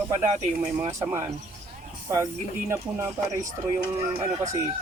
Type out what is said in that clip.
Pa dati yung may mga samahan. Pag hindi na po naparehistro yung ano kasi.